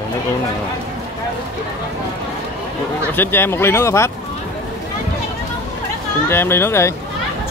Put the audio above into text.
Nước uống này rồi. Xin cho em một ly nước Phát. Xin cho em ly nước đi.